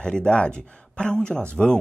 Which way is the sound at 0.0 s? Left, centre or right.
Centre.